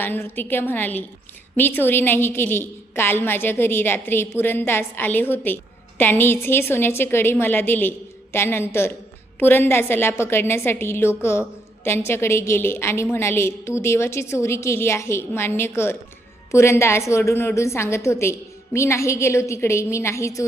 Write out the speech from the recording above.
नृतिका म्हणाली, मी चोरी नाही केली. काल माझ्या घरी रात्री पुरणदास आले होते. त्यांनीच हे सोन्याचे कडे मला दिले. त्यानंतर पुरणदासाला पकडण्यासाठी लोक त्यांच्याकडे गेले आणि म्हणाले, तू देवाची चोरी केली आहे, मान्य कर. पुरणदास ओरडून ओरडून सांगत होते, मी नाही गेलो तिकडे, मी नाही चोरी.